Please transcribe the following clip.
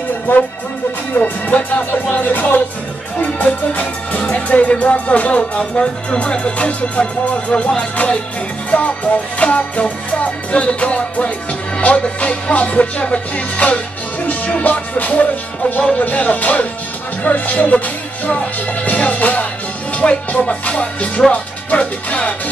And low through the field, but not the one that holds. Sleep with the beat, and David Rocks I wrote. I learned through repetition like pause, rewind, play. Can't stop, won't stop, don't stop till the dawn breaks. Or the tape pops, whichever came first. Two shoebox recorders, a roller and a verse. I curse till the beat drops, kept riding, just waiting for my spot to drop. Perfect time.